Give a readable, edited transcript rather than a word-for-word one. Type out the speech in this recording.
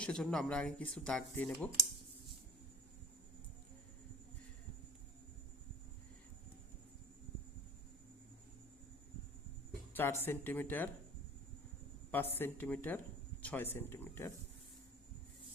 সেজন্য আমরা আগে কিছু দাগ দিয়ে নেব। 4 centimetre, 5 centimetre, 6 centimetre.